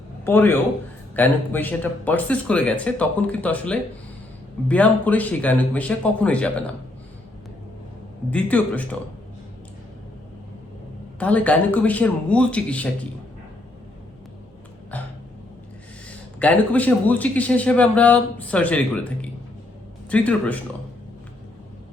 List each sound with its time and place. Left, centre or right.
0.3 s a man's voice: centre
8.3 s a man's voice: centre
11.2 s a man's voice: centre
14.9 s a sound: centre
16.0 s a man's voice: centre